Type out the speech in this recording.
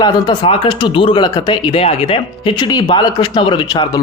ಆದಂತ ಸಾಕಷ್ಟು ದೂರುಗಳ ಕತೆ ಇದೇ ಆಗಿದೆ. HD Balakrishna ಅವರ ವಿಚಾರದಲ್ಲೂ.